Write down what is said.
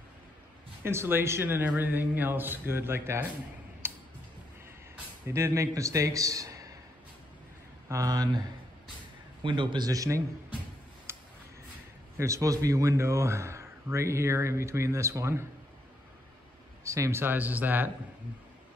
Insulation and everything else good like that. They did make mistakes on window positioning. There's supposed to be a window right here in between this one. Same size as that.